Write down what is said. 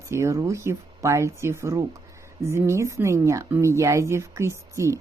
Рухів пальців рук, зміцнення м'язів кисті.